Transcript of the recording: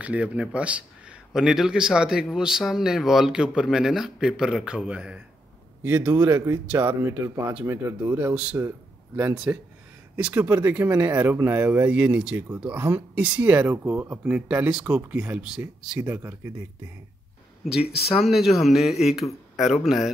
लिए अपने पास, और नीडल के साथ एक वो सामने वॉल के ऊपर मैंने ना पेपर रखा हुआ है। ये दूर है, कोई 4 मीटर 5 मीटर दूर है उस लेंस से। इसके ऊपर देखिए मैंने एरो बनाया हुआ है ये नीचे को, तो हम इसी एरो को अपने टेलीस्कोप की हेल्प से सीधा करके देखते हैं। जी सामने जो हमने एक एरो बनाया।